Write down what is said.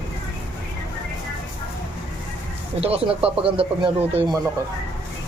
Ito kasi nagpapaganda pag naluto yung manok eh.